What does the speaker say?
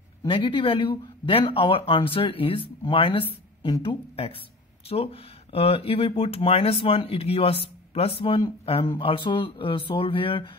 Negative value, then our answer is minus into x. So if we put minus 1, it gives us plus 1. I'm also solve here.